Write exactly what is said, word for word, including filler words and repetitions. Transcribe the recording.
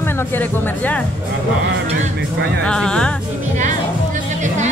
No quiere comer ya. Ajá, me, me extraña. Ajá. Mira, lo que te